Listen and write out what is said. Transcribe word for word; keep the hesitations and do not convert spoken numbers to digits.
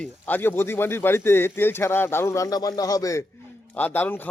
আজকে বৌদিমানির বাড়িতে তেল ছাড়া দারুণ রান্না বান্না হবে আর দারুণ।